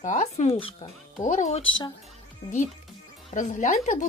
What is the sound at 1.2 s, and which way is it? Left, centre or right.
Speech, left.